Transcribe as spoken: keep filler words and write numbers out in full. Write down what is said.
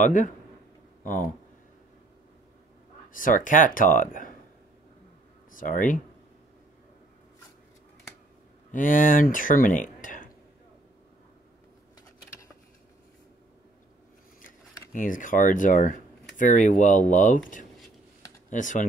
Oh. Sarkatog. Sorry. And Terminate. These cards are very well loved. This one